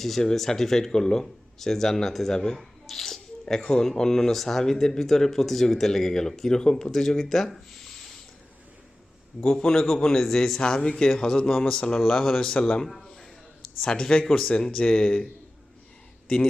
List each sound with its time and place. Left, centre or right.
0.0 s speech: centre
9.4 s speech: centre